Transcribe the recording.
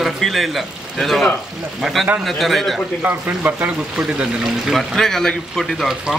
ಫೀಲೇ ಇಲ್ಲ, ಮಟನ್ ತಿನ್ನೋ ಥರ ಇದೆ. ಅವ್ರ friend birthday gift ಕೊಟ್ಟಿದ್ದಂತೆ ನಮ್ಗೆ. ಬರ್ತ್ಡೇಗೆಲ್ಲ ಗಿಫ್ಟ್ ಕೊಟ್ಟಿದ್ದು ಅವ್ರ ಫಾರ್ಮ್.